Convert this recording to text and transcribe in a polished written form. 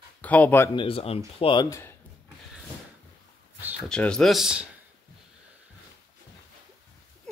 Call button is unplugged, such as this.